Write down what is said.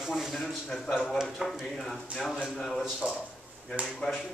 20 minutes, and that's about what it took me. Now then, let's talk. You have any questions?